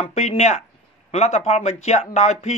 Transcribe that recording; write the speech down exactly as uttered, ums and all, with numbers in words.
ពីរនាក់ លទ្ធផលបញ្ជាក់ដោយ P